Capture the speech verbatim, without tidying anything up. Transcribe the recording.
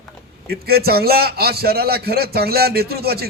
इतके चांगला आज शहराला खरंच चांगल्या नेतृत्वाची.